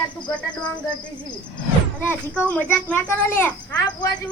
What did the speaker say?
તું ગટા ડોંગ ગટી છી. અને હજી કહું, મજાક ના કરો લે. હા બુઆજી.